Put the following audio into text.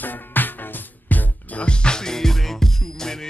And I see it ain't too many.